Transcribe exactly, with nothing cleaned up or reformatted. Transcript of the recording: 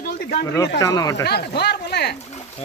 রূপচাঁদ বটে।